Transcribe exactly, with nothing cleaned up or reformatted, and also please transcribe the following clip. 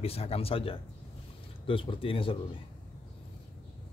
Pisahkan saja. Itu seperti ini sahabat hobi.